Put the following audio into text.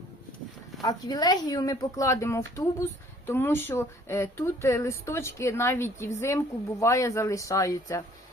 Аквілегію ми покладемо в тубус, тому що тут листочки навіть і взимку буває залишаються.